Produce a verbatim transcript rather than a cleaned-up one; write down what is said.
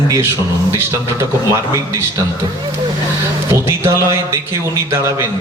দিয়ে শুনুন, দৃষ্টান্তটা খুব মার্মিক দৃষ্টান্ত। পতিতালয় দেখে উনি দাঁড়াবেন।